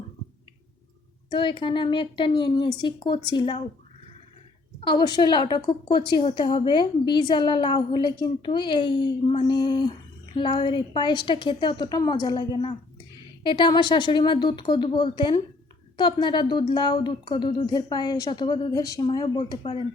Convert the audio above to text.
তো এখানে আমি একটা নিয়ে নিয়েছি কচি লাউ। অবশ্যই লাউটা খুব কচি হতে হবে, বীজওয়ালা লাউ হলে কিন্তু এই লাউয়ের এই পায়েসটা খেতে অতটা মজা লাগে না। এটা আমার শাশুড়ি মা দুধ কদু বলতেন, তো আপনারা দুধ লাউ, দুধ কদু, দুধের পায়েস অথবা দুধের সেমাইও বলতে পারেন।